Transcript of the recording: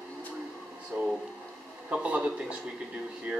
So a couple other things we can do here.